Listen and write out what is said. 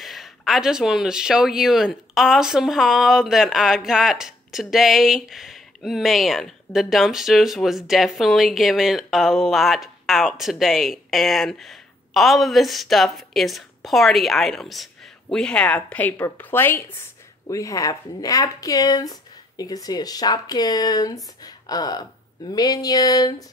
I just wanted to show you an awesome haul that I got today. Man, the dumpsters was definitely giving a lot out today, and all of this stuff is party items. We have paper plates, we have napkins, you can see a Shopkins, Minions.